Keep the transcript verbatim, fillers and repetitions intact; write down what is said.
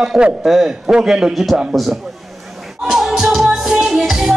Gwogenda ogitambuza.